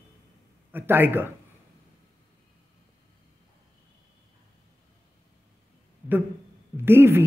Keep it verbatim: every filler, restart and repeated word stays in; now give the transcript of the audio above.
A tiger. The Devi.